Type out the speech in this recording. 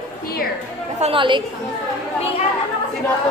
Here. Methanolic.